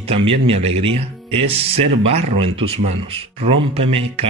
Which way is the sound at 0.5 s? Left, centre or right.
Centre.